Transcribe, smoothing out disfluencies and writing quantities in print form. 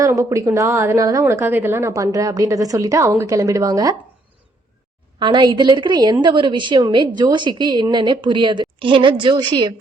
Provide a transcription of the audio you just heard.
ரொம்ப பிடிக்கும்டா, அதனாலதான் உனக்காக இதெல்லாம் நான் பண்றேன் அப்படின்றத சொல்லிட்டு அவங்க கிளம்பிடுவாங்க. ஆனா இதுல இருக்கிற எந்த ஒரு விஷயமுமே ஜோஷிக்கு என்னன்னே புரியாது. ஏன்னா ஜோஷி.